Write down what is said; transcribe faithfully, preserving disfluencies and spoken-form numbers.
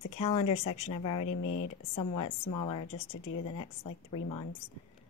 The calendar section I've already made somewhat smaller just to do the next like three months.